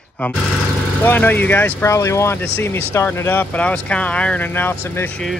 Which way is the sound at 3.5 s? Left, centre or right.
Left.